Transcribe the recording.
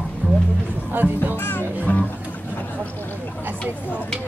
Ah, dis donc, c'est assez extraordinaire.